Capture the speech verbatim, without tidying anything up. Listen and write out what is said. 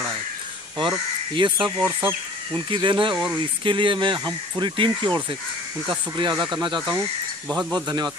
है और ये सब और सब उनकी then है और इसके लिए मैं हम पूरी टीम की ओर से उनका शुक्रिया अदा करना चाहता हूँ। बहुत बहुत धन्यवाद।